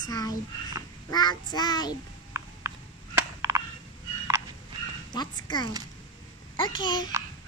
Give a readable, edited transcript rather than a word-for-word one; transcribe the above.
Side. Wrong side. That's good. Okay.